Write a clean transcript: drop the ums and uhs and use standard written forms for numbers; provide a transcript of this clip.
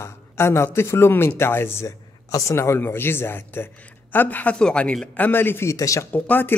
أنا طفل من تعز أصنع المعجزات، أبحث عن الأمل في تشققات.